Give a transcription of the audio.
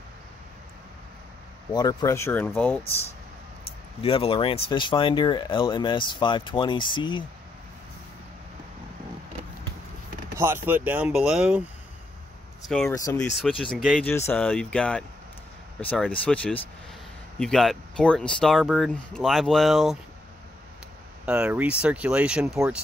Water pressure and volts. You do have a Lowrance fish finder, LMS 520C. Hotfoot down below. Let's go over some of these switches and gauges. You've got, or sorry, the switches. You've got port and starboard, live well, recirculation, port.